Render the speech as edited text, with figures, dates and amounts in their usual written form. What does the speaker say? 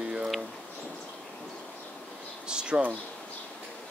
Strong.